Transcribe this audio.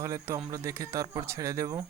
তাহলে তো আমরা দেখে তারপর ছেড়ে দেব।